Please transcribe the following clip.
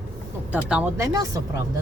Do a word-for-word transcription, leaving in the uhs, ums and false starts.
Ну, та там одне м'ясо, правда.